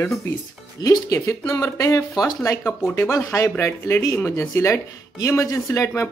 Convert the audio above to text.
Rupees. List के fifth number पे है फर्स्ट लाइट का portable high bright LED emergency light. ये इमरजेंसी लाइट में